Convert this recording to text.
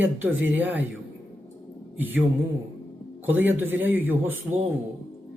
Я довіряю Йому, коли я довіряю Його Слову,